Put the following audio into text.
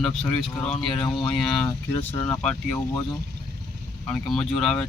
મંડપ સર્વિસ કરવાનું. અત્યારે હું અહીંયા ખીરસરાના પાટીએ ઊભો છું, કારણ કે મજૂર આવે.